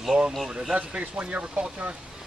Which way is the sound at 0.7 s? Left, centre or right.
Right.